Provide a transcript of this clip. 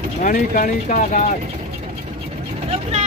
Manikarnika Ghat.